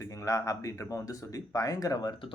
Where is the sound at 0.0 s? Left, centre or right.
Left.